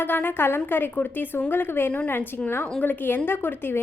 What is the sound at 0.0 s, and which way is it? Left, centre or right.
A woman's voice, left.